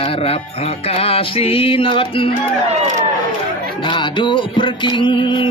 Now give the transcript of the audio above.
Rap ha ka Synod. Naduh pyrking.